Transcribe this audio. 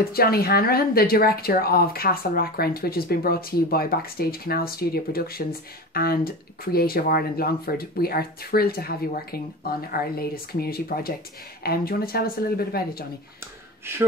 With Johnny Hanrahan, the director of Castle Rackrent, which has been brought to you by Backstage Canal Studio Productions and Creative Ireland Longford. We are thrilled to have you working on our latest community project. Do you want to tell us a little bit about it, Johnny? Sure.